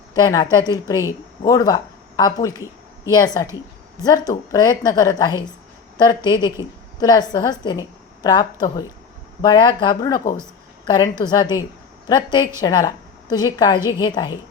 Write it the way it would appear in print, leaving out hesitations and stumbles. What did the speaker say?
त्या नात्यातील प्रेम, गोडवा, आपुलकी यासाठी जर तू प्रयत्न करत आहेस तर ते देखील तुला सहजतेने प्राप्त होईल. बाळा, घाबरू नकोस, कारण तुझा देव प्रत्येक क्षणाला तुझी काळजी घेत आहे.